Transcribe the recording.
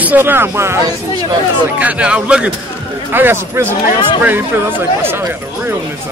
Slow down, boy. I was like, goddamn, I'm looking. I got some prison, nigga. I'm spraying prison. I was like, my shot got the real ones.